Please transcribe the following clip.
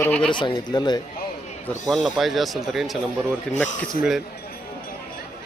वगैरे सांगितलेलं आहे. जर कोणाला पाहिजे असेल तर यांच्या नंबरवरती नक्कीच मिळेल.